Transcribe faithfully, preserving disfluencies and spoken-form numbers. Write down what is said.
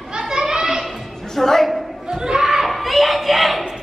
是谁？